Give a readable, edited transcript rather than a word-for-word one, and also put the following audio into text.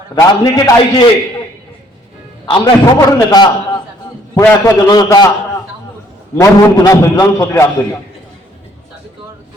রাজনীতিত আইছে আমরা সবর নেতা, প্রয়াত জননেতা মরহুম জনাব সৈয়দ চৌধুরী আব্দুল।